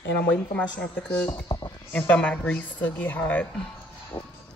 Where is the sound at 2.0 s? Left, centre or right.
Left.